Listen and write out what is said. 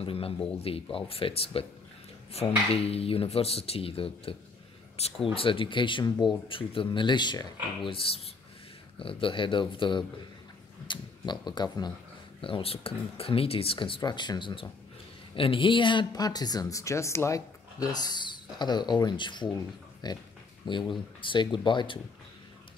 Remember all the outfits, but from the university, the school's education board to the militia, he was the head of the, well, the governor, also committees, constructions and so on. And he had partisans, just like this other orange fool that we will say goodbye to.